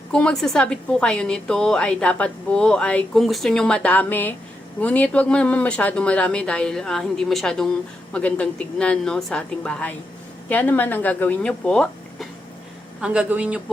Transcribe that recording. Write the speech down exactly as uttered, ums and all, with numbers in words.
Kung magsasabit po kayo nito ay dapat po ay kung gusto nyo madami, ngunit wag mo naman masyadong marami dahil uh, hindi masyadong magandang tignan, no, sa ating bahay. Kaya naman ang gagawin nyo po, ang gagawin nyo po